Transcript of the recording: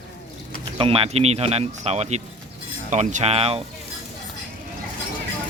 ต้องมาที่นี่เท่านั้นเสาร์อาทิตย์ ตอนเช้า